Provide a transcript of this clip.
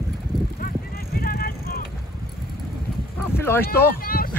Ja, vielleicht doch.